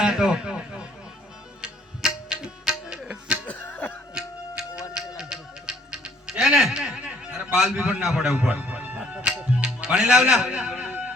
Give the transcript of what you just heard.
તો છે ને, અરે બાલ બી પણ ના પડે ઉપર. પાણી લાવ લા.